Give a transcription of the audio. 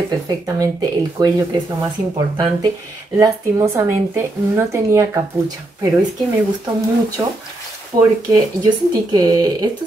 Perfectamente el cuello, que es lo más importante. Lastimosamente no tenía capucha, pero es que me gustó mucho porque yo sentí que esto